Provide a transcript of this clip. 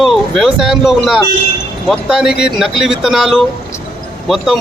వ్యవసాయంలో ఉన్న మొత్తానికి నకిలీ విత్తనాలు మొత్తం.